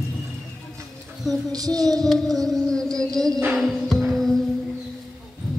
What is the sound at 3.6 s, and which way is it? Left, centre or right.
Music, centre.